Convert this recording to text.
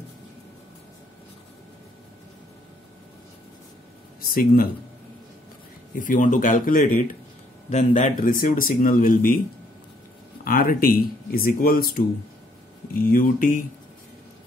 Signal. If you want to calculate it, then that received signal will be RT is equals to UT.